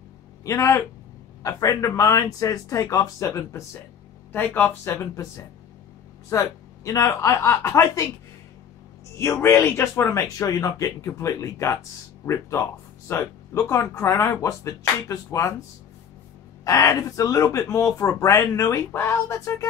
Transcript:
You know, a friend of mine says take off 7%. Take off 7%. So, you know, I think you really just want to make sure you're not getting completely guts ripped off. So look on Chrono, what's the cheapest ones? And if it's a little bit more for a brand newie, well, that's okay.